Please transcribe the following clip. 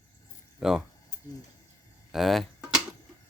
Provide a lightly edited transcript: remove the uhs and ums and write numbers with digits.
เนาะ ใช่ไหม